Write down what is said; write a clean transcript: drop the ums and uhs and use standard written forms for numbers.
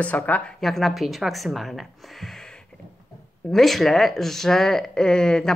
Wysoka, jak na 5 maksymalne. Myślę, że na